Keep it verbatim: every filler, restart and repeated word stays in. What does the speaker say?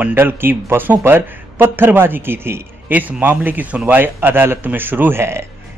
मंडल की बसों पर पत्थरबाजी की थी। इस मामले की सुनवाई अदालत में शुरू है।